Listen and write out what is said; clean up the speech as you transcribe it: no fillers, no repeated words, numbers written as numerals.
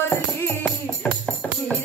ली।